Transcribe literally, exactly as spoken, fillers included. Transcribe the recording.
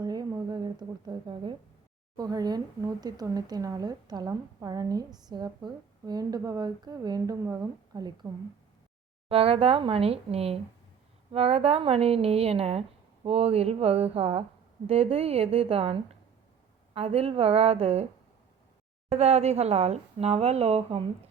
முருகர் எடுத்து கொடுத்துருக்காரு. புகழ் எண் நூற்றி தொண்ணூற்றி நாலு. தலம் பழனி. சிறப்பு: வேண்டுபவர்க்கு வேண்டும் வரம் அளிக்கும். வரதாமணி நீ. வரதாமணி நீயென ஓரில் வருகா தெதுஎதுதான் அதில்வராது. நாரதாதிகளால் நவ லோகம்.